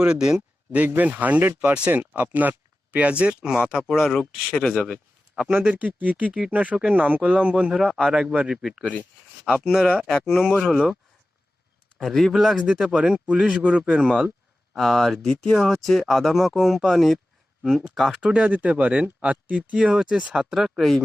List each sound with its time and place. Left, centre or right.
0.0 s speech: centre
0.9 s speech: right
3.9 s speech: centre
5.5 s speech: right
7.4 s speech: centre
8.0 s speech: centre
11.9 s speech: centre
14.7 s speech: centre
18.2 s speech: centre
18.4 s speech: right; by 21.0 s centre